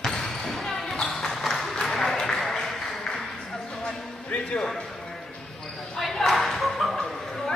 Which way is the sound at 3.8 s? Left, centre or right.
Left.